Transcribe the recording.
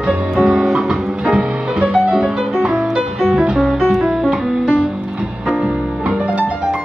(no speech)